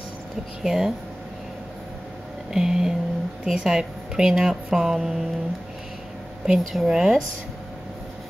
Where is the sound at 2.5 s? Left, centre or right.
Centre.